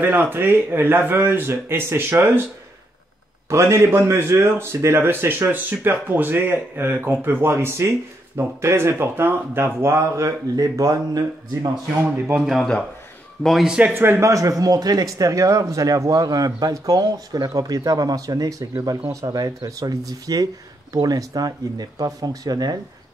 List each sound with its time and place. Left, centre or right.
0.0 s a man's voice: right
3.4 s a man's voice: right
13.4 s speech: centre
13.7 s a man's voice: centre
13.9 s a man's voice: right
14.2 s speech: right